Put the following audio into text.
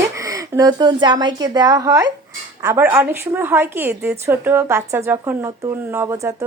নতুন জামাইকে দেওয়া হয়। আবার অনেক সময় হয় কি যে ছোট বাচ্চা যখন নতুন নবজাতক।